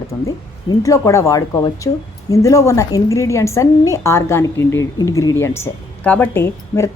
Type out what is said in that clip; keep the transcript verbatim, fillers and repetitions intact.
ఇంట్లో కూడా వాడుకోవచ్చు. ఇందులో ఉన్న ఇంగ్రీడియంట్స్ అన్నీ ఆర్గానిక్ ఇంగ్రీడియంట్సే కాబట్టి మీరు.